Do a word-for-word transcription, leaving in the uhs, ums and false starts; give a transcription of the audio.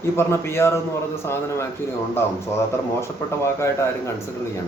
ഈ പറഞ്ഞ P R എന്ന് പറയുന്ന സാധനം ആക്ച്വലി ഉണ്ടാവും. സോ അതത്ര മോശപ്പെട്ട വാക്കായിട്ട് ആരും കൺസിഡർ ചെയ്യണ്ട.